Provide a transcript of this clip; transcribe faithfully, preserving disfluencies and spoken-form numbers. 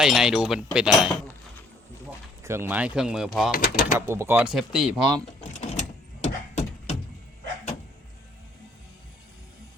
ในดูมันเป็นอะไร เครื่องไม้เครื่องมือพร้อมนะครับ อุปกรณ์ safety พร้อม